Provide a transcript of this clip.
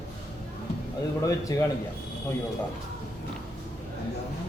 അത് ഇവിടെ വെച്ച് കാണിക്കാം, നോക്കിക്കോട്ടാ.